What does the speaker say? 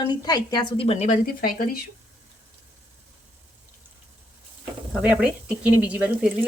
થાય ત્યાં સુધી બંને બાજુથી ફ્રાય કરીશું. હવે આપણે ટિક્કીને બીજી બાજુ ફેરવી.